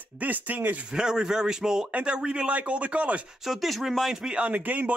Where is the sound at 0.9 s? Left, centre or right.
Centre.